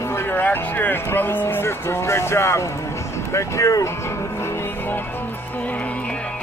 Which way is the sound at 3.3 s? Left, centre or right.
Left.